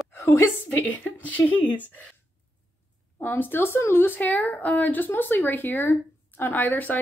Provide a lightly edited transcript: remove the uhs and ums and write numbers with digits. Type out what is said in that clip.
Wispy. Jeez. Still some loose hair, just mostly right here on either side.